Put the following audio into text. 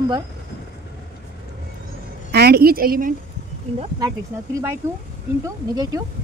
And each element in the matrix. Now 3 by 2 into negative.